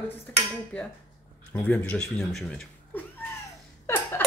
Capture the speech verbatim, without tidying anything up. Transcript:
To jest takie głupie. Mówiłem ci, że świnie musimy mieć.